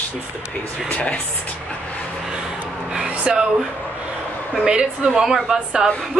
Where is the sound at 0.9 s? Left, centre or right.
Centre.